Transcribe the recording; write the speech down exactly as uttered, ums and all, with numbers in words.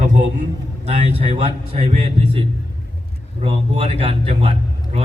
กับผมนายชัยวัฒน์ชัยเวชพิสิทธิ์ รองผู้ว่าราชการจังหวัด